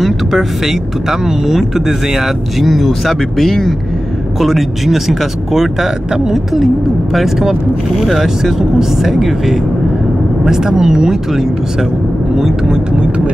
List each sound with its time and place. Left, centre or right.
0.0 s speech: centre
4.4 s speech: centre
7.4 s speech: centre
8.1 s speech: centre
10.4 s speech: right